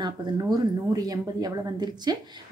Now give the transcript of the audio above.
40 100, 180 எவ்வளோ வந்துருச்சு?